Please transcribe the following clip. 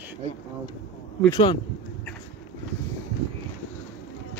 Which one?